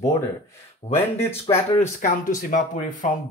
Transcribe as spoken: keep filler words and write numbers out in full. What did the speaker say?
Border. When did squatters come to Seemapuri from?